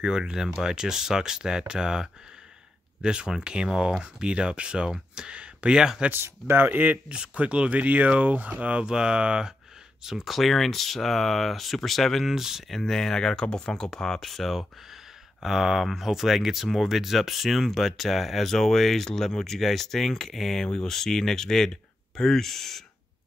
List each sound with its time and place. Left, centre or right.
0.0 s speech: centre
5.3 s speech: right
6.1 s speech: right
7.1 s speech: right
8.8 s speech: right
10.0 s speech: centre
10.3 s speech: centre
12.3 s speech: centre
12.7 s speech: centre
14.2 s speech: centre